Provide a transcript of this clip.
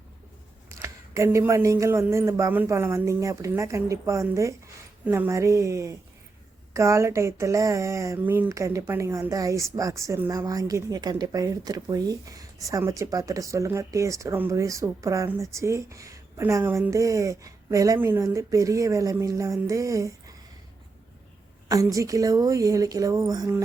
கண்டிப்பாக நீங்கள் வந்து இந்த பாம்பன் பாலம் வந்தீங்க அப்படின்னா கண்டிப்பாக வந்து இந்த மாதிரி காலை டயத்தில் மீன் கண்டிப்பாக நீங்கள் வந்து ஐஸ் பாக்ஸ் இருந்தால் வாங்கி நீங்கள் கண்டிப்பாக எடுத்துகிட்டு போய் சமைச்சு பார்த்துட்டு சொல்லுங்கள். டேஸ்ட் ரொம்பவே சூப்பராக இருந்துச்சு. இப்போ நாங்கள் வந்து வெலை மீன் வந்து பெரிய வெலை மீனில் வந்து 5 கிலோவோ 7 கிலோவோ வாங்கினேன்.